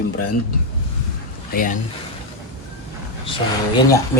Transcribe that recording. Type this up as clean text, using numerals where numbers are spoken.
Brand. Ayan. So, yan nga.